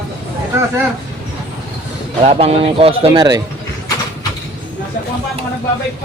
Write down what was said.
Ito, sir. Wala pang customer eh. Nasa kuwan pa, mga nagbabike.